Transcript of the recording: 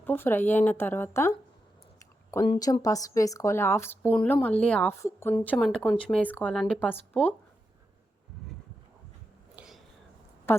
Fry అయిన తర్వాత కొంచెం పసుపు వేసుకోవాలి. హాఫ్ స్పూన్లో మళ్ళీ హాఫ్ కొంచెం అంటే కొంచెం వేసుకోవాలండి పసుపు.